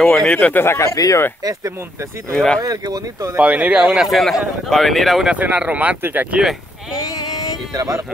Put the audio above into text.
Qué bonito este zacatillo, ve. Este montecito, mira. A ver qué bonito. Para venir a una cena, para venir a una cena romántica aquí, ve. Y trabar.